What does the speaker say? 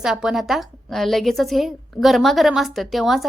आपण आता लगेचच हे गरमागरम असतं तेव्हाच.